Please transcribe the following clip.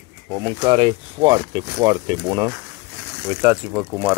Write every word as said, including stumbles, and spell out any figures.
O mâncare foarte, foarte bună. Uitați-vă cum arată.